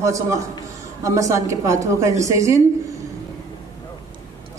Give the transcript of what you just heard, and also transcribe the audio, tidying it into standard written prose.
Ho chunga amasan kipa thu kahin seijin.